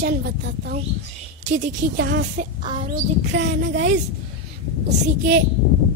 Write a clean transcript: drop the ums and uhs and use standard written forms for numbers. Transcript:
बताता हूँ कि देखिए यहाँ से आरओ दिख रहा है ना गाइस, उसी के।